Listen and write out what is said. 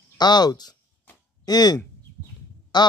Out, in.